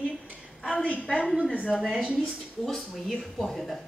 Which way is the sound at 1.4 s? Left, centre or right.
Left.